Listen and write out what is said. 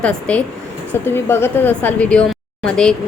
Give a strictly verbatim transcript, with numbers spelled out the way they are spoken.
असते. सो तुम्ही बघतच असाल व्हिडिओमध्ये.